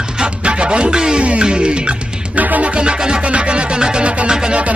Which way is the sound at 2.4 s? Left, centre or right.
Right.